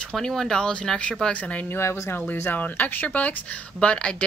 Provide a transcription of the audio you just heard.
$21 in Extrabux, and I knew I was going to lose out on Extrabux, but I did.